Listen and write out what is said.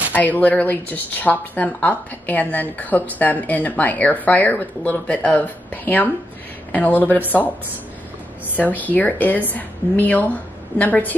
I literally just chopped them up and then cooked them in my air fryer with a little bit of Pam and a little bit of salt. So here is meal number 2.